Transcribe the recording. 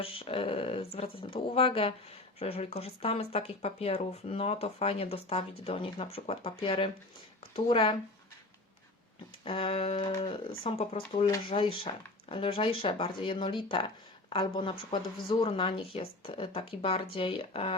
Zwracać na to uwagę, że jeżeli korzystamy z takich papierów, no to fajnie dostawić do nich na przykład papiery, które są po prostu lżejsze, bardziej jednolite, albo na przykład wzór na nich jest taki bardziej